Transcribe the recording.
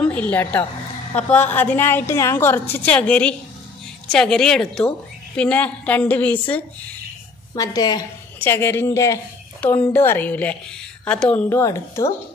ഇല്ല കേട്ടോ. അപ്പോൾ അതിനായിട്ട് ഞാൻ കുറച്ച് ചകിരി എടുത്തു. പിന്നെ 2 പീസ് മറ്റേ ചകിരിന്റെ തൊണ്ട് പറയൂലേ, ആ തൊണ്ടും എടുത്തു.